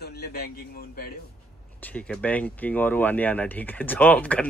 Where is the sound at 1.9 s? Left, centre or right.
Centre.